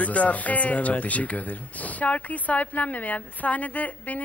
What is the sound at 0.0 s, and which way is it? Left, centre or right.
Speech, left.